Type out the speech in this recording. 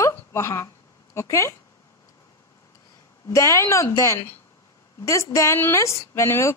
वहाँ. Okay. Then or then. This then means whenever you